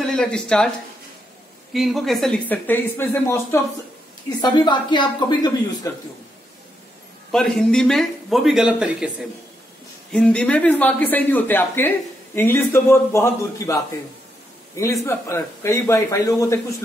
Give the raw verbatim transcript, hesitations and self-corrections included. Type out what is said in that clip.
चलिए let start कि इनको कैसे लिख सकते हैं। इसमें से मोस्ट ऑफ ये सभी वाक्य आप कभी कभी यूज करते हो, पर हिंदी में वो भी गलत तरीके से। हिंदी में भी वाक्य सही नहीं होते आपके, इंग्लिश तो बहुत बहुत दूर की बात है। इंग्लिश में कई भाई भाई लोग होते हैं, कुछ।